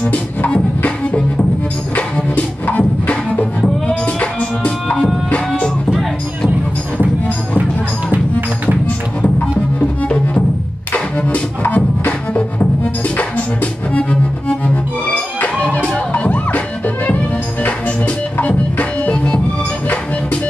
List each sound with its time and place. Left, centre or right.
0.0 s music: left
8.1 s music: right
8.8 s music: left
10.0 s music: left
16.1 s music: left